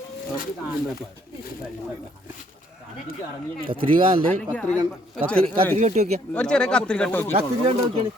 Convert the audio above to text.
കത്രിക അല്ലേ? കത്രിക കെട്ടി നോക്കിയാ. ഒരു ചെറിയ കത്രിക ഇട്ട് നോക്കി. കത്രിക നോക്കിയാണ്.